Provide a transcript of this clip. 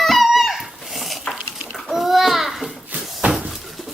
우와.